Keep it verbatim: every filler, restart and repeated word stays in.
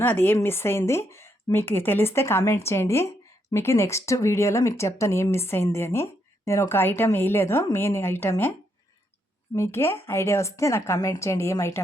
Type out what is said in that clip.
అది ఏం మిస్ అయింది మీకు తెలిస్తే కామెంట్ చేయండి. మీకు నెక్స్ట్ వీడియోలో మీకు చెప్తాను ఏం మిస్ అయింది అని. నేను ఒక ఐటెం వేయలేదు, మెయిన్ ఐటమే. మీకే ఐడియా వస్తే నాకు కామెంట్ చేయండి ఏం ఐటమ్.